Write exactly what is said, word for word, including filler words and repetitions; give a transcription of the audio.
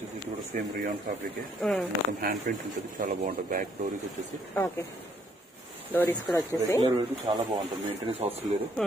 ఇది కూడా same rayon fabric, మొత్తం హ్యాండ్ ప్రింట్ ఉంటుంది, చాలా బాగుంటుంది. బ్యాక్ డోరీస్ వచ్చేసి. ఓకే, డోరీస్ కూడా వచ్చేసి. రెగ్యులర్ వేర్ చాలా బాగుంటుంది, మెయింటెనెన్స్ అవసరం లేదు.